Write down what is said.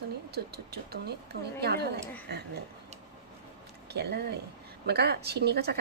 ตรงนี้จุดจุดจุดตรงนี้ ตรงนี้ยาวเท่าไหร่อ่ะหนึ่ง เขียนเลย มันก็ชิ้นนี้ก็จะ